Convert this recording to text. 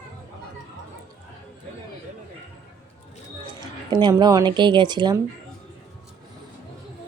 এখানে আমরা অনেকেই গেছিলাম।